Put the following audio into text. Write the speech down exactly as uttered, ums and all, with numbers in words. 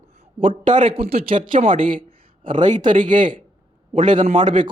ಒಟ್ಟಾರೆ ಕುಂತು ಚರ್ಚೆ ಮಾಡಿ ರೈತರಿಗೆ ಒಳ್ಳೆಯದನ್ನು ಮಾಡಬೇಕು.